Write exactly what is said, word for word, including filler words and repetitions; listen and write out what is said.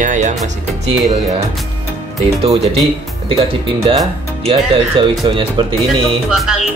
Yang masih kecil ya. Seperti itu. Jadi ketika dipindah dia ada hijau-hijaunya seperti ini.